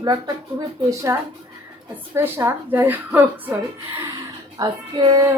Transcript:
ব্লগটা খুবই স্পেশাল, যাই হোক, সরি। আজকে।